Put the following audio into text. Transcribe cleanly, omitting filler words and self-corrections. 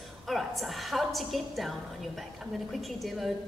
All right, so how to get down on your back. I'm going to quickly demo.